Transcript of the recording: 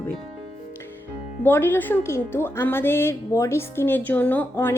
Body lotion কিন্তু আমাদের body স্কিনের জন্য অনেক।